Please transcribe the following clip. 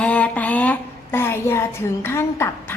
แต่อย่าถึงขั้นกับ